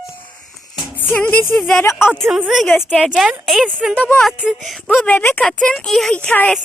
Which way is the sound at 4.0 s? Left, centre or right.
Left.